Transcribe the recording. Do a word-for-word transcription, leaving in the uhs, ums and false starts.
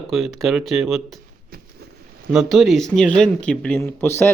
Короче, от в натурі сніжинки, блін, посеред.